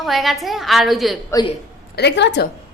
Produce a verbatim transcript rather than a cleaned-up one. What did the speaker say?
হয়ে গেছে। আর ওই যে ওই যে দেখতে পাচ্ছ?